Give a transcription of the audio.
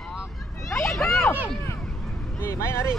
Ayo, go! Main, Ari.